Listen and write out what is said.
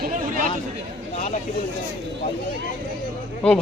ও।